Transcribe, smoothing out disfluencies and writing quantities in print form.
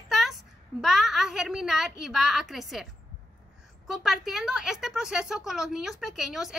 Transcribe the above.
Va a germinar y va a crecer. Compartiendo este proceso con los niños pequeños.